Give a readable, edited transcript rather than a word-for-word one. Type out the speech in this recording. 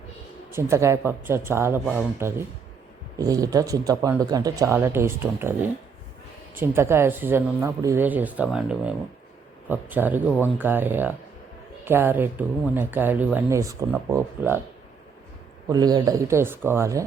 చింతకాయ పప్పుచారు చాలా బాగుంటుంది. ఇది గిట్ట చింతపండు కంటే చాలా టేస్ట్ ఉంటుంది. చింతకాయ సీజన్ ఉన్నప్పుడు ఇదే చేస్తామండి మేము పప్పుచారు. వంకాయ, క్యారెట్, మునక్కాయలు ఇవన్నీ వేసుకున్న పోపులా ఉల్లిగడ్డ గిట్ట వేసుకోవాలి.